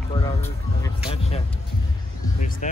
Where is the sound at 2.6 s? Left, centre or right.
Left.